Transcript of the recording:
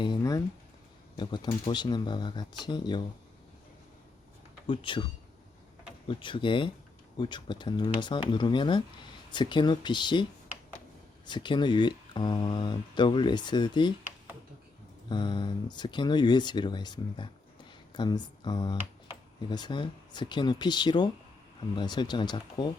는 요 버튼 보시는 바와 같이 요 우측에 우측 버튼 눌러서 누르면은 스캔 후 PC, 스캔 후 WSD, 스캔 후 USB로 가 있습니다. 그럼 이것을 스캔 후 PC로 한번 설정을 잡고.